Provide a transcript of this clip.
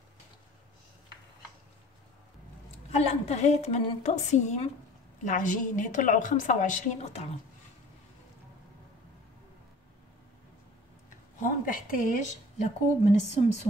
هلا انتهيت من تقسيم العجينة، طلعوا 25 قطعة. هون بحتاج لكوب من السمسم.